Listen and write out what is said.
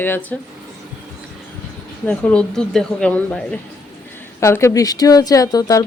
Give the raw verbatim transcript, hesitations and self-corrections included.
গেছে। দেখো রোদ্দুর, দেখো কেমন বাইরে। কালকে বৃষ্টি হয়েছে এত, তার।